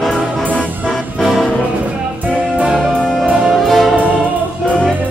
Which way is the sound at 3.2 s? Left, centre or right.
Right.